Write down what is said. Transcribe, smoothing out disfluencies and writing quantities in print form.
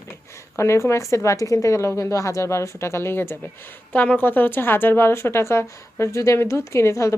কারণ এরকম এক সেট বাটি কিনতে গেলেও কিন্তু 1000-1200 টাকা লেগে যাবে। তো আমার কথা হচ্ছে 1000-1200 টাকা যদি আমি দুধ কিনি তাহলে তো